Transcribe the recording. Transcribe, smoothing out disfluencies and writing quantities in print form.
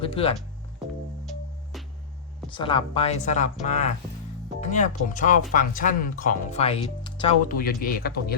เพื่อนๆ สลับไปสลับมา อันเนี้ยผมชอบฟังก์ชันของไฟเจ้าตัว UA ก็ตรงนี้